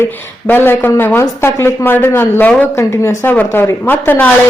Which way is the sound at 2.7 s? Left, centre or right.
Left.